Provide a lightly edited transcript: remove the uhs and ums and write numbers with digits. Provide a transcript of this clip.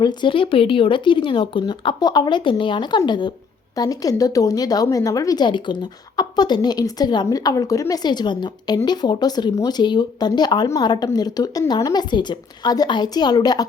അവൾ ചെറിയ പേടിയോടെ തിരിഞ്ഞു നോക്കുന്നു. അപ്പോൾ അവളെ തന്നെയാണ് കണ്ടത്. തനിക്കെന്തോ തോന്നിയതാവും എന്നവൾ വിചാരിക്കുന്നു. അപ്പോൾ തന്നെ ഇൻസ്റ്റഗ്രാമിൽ അവൾക്കൊരു മെസ്സേജ് വന്നു. എന്റെ ഫോട്ടോസ് റിമൂവ് ചെയ്യൂ, തന്റെ ആൾമാറാട്ടം നിർത്തൂ എന്നാണ് മെസ്സേജ്. അത് അയച്ചയാളുടെ.